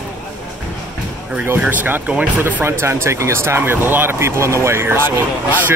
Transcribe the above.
Here we go here, Scott going for the front 10, taking his time. We have a lot of people in the way here, so we should